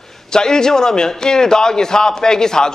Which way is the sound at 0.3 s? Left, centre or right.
Left.